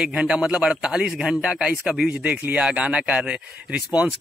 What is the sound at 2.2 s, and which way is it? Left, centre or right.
Speech, right.